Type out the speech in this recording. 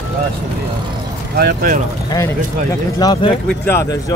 هاي الطيرة. عيني. تك بثلاثة. تك بثلاثة.